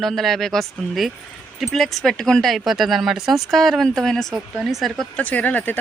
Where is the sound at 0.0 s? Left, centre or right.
Centre.